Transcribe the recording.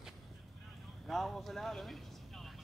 Nada, vamos a la ¿no?